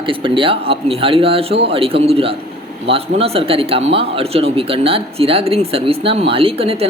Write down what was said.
રાકેશ પંડ્યા, આપ નિહાળી રહ્યા છો અડીખમ ગુજરાત. વાસ્મોના સરકારી કામમાં અડચણ ઊભી કરનાર ચિરાગ રિંગ સર્વિસના માલિક અને તેના